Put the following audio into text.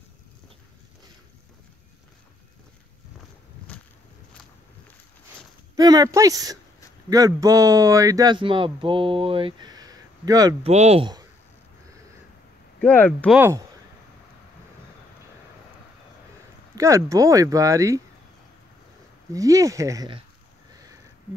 Boomer, place. Good boy. That's my boy. Good boy. Good boy. Good boy, buddy. Yeah.